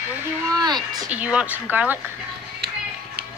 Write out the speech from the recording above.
What do you want? You want some garlic?